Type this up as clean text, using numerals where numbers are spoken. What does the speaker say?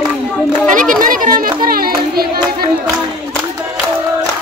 کہندی کنا نے کرا، میں گھر والے روپئیے پا کے فیر۔